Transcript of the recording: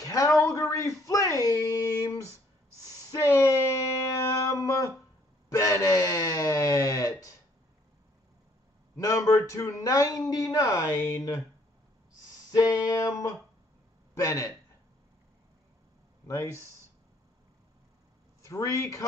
Calgary Flames, Sam Bennett. Number 299, Sam Bennett. Nice. Three.